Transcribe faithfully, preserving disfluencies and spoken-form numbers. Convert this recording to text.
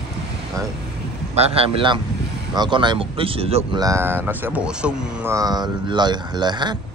Đấy, bass hai mươi lăm. Đó, con này mục đích sử dụng là nó sẽ bổ sung uh, lời lời hát.